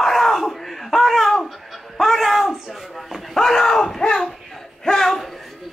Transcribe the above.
Oh no! Oh no! Oh no! Oh no! Help! Help!